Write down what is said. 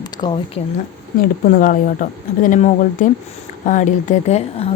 കോവയ്ക്കൊന്ന് ഞെടുപ്പൊന്ന് കളയും കേട്ടോ. അപ്പോൾ ഇതിന്റെ മുകളിലത്തെയും അടിയിലത്തെയൊക്കെ.